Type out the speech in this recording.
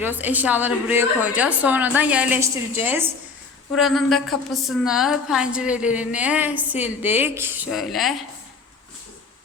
Eşyaları buraya koyacağız. Sonradan yerleştireceğiz. Buranın da kapısını, pencerelerini sildik. Şöyle.